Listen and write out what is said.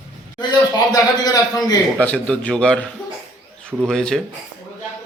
সব দেখাবি কেন একসঙ্গে? গোটা সেদ্ধর জোগাড় শুরু হয়েছে।